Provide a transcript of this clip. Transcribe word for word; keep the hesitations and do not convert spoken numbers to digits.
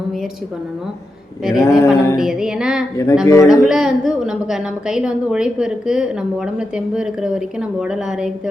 முயற்சி பண்ணணும். வேறு எதுவுமே பண்ண முடியாது. ஏன்னா நம்ம உடம்புல வந்து நம்ம க நம்ம கையில் வந்து உழைப்பு இருக்குது, நம்ம உடம்புல தெம்பு இருக்கிற வரைக்கும் நம்ம உடல் ஆரோக்கியத்தை.